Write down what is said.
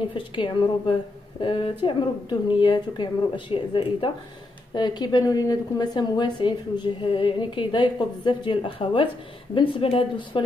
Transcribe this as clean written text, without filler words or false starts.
فاش تيعمروا بالدهنيات وكيعمروا بأشياء زائدة، كيبانوا لينا دوك المسام واسعين في الوجه، يعني كيضايقوا بزاف ديال الأخوات. بالنسبة لهاد الوصفة.